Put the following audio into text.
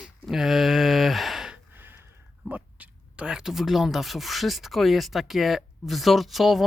To jak to wygląda, to wszystko jest takie wzorcowo.